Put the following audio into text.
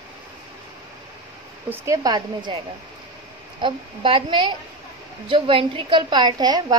उसके बाद में जाएगा। अब बाद में जो वेंट्रिकल पार्ट है।